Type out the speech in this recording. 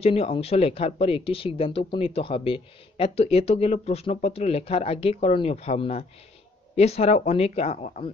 অংশ লেখার পর একটি সিদ্ধান্ত উপনীত হবে। এত গেল প্রশ্নপত্র লেখার আগে করণীয় ভাবনা। এছাড়াও অনেক।